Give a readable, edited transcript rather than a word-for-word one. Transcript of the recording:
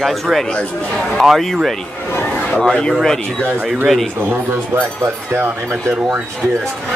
Guys ready? Are you ready? Are you ready? Are you ready? To hold those black buttons down, aim at that orange disc.